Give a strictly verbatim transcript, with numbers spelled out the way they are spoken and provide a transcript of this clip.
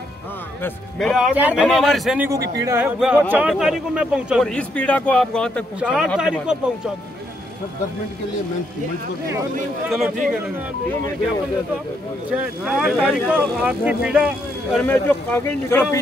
बस मेरे हम हमारे सैनिकों की पीड़ा है वो चार तारीख को मैं पहुंचा और इस पीड़ा को आप वहां तक पहुंचा, चार तारीख को पहुंचा। सर दस मिनट के लिए मंच पर। चलो ठीक है, चार तारीख को आपकी पीड़ा और मैं जो कागज लिखा।